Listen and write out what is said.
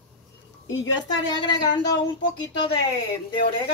Y yo estaré agregando un poquito de orégano.